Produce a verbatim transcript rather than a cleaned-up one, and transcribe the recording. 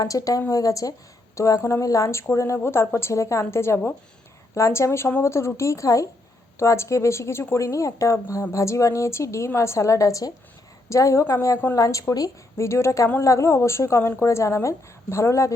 লাঞ্চের টাইম হয়ে গেছে, তো এখন আমি লাঞ্চ করে নেব, তারপর ছেলেকে আনতে যাব। লাঞ্চে আমি সম্ভবত রুটিই খাই, তো আজকে বেশি কিছু করিনি, একটা ভাজি বানিয়েছি, ডিম আর স্যালাড আছে। যাই হোক, আমি এখন লাঞ্চ করি। ভিডিওটা কেমন লাগলো অবশ্যই কমেন্ট করে জানাবেন। ভালো লাগলে।